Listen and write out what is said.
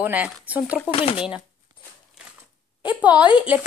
Sono troppo belline. E poi le